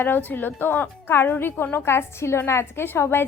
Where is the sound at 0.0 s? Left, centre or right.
Left.